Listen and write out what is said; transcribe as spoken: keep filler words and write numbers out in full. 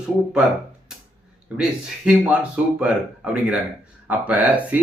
Super, இப்படி சீமான் super அப்படிங்கிறாங்க. அப்ப.